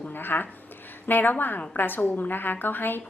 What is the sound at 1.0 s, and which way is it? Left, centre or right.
A woman's voice, left.